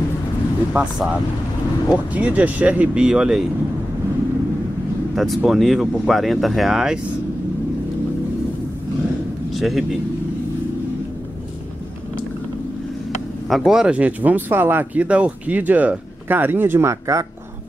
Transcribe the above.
E passado. Orquídea Cherry Bee, olha aí. Tá disponível por R$ 40. Cherry Bee. Agora, gente, vamos falar aqui da orquídea carinha de macaco.